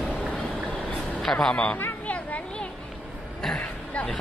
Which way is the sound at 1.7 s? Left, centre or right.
Left.